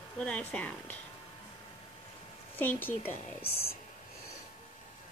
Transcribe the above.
What I found. Thank you guys.